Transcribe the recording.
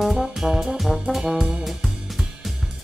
(no speech)